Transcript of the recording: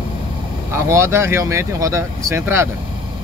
A roda realmente é uma roda centrada.